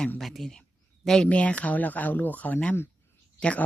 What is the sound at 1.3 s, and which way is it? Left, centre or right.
Speech, left.